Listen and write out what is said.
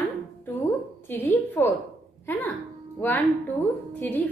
1 2 3 4, है ना, 1 2 3।